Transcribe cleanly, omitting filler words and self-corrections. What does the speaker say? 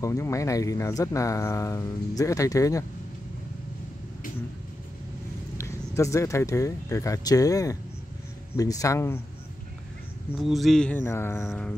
Còn những máy này thì là rất là dễ thay thế nhá. Rất dễ thay thế, kể cả chế, bình xăng, buji hay là.